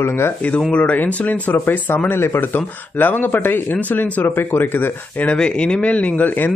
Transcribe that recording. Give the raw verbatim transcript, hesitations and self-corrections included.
கொள்ளுங்க. இது உங்களோட இன்சுலின் சுரப்பை சமநிலைப்படுத்தும். லவங்கப்பட்டை இன்சுலின் சுரப்பை குறைக்குது. எனவே இனிமேல் நீங்கள் எந்த